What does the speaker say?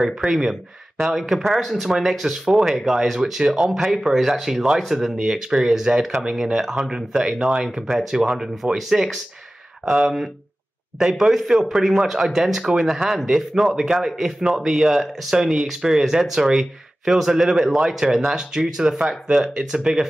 Premium. Now, in comparison to my Nexus 4 here, guys, which on paper is actually lighter than the Xperia Z, coming in at 139 compared to 146, they both feel pretty much identical in the hand. If not the Sony Xperia Z, sorry, feels a little bit lighter, and that's due to the fact that it's a bigger